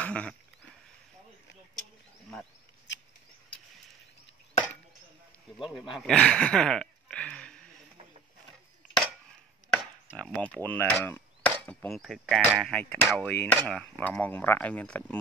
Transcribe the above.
ម៉ាត់វាវល់វាបាន បងប្អូនកំពុងធ្វើការឲ្យក្តៅអីហ្នឹងដល់មកកម្រាក់ឲ្យមានសាច់។